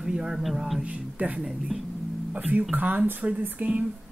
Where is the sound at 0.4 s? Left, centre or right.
Centre.